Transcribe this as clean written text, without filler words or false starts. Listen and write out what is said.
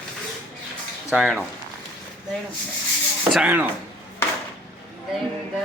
ચાયણો. ચાયણો.